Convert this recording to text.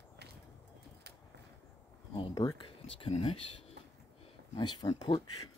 All brick. It's kind of nice. Nice front porch.